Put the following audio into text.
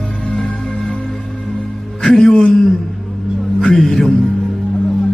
그리운 그 이름.